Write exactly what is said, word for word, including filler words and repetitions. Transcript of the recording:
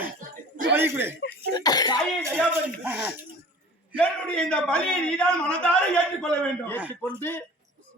பலி கொடு. தாயே தயாபதி, என்னுடைய இந்த பலியை நீதான் மனதார ஏற்றுக்கொள்ள வேண்டும். ஏற்றுக்கொண்டு.